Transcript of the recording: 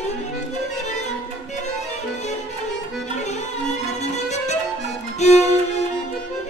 (no speech)